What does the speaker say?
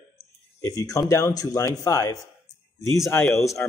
If you come down to line 5, these IOs are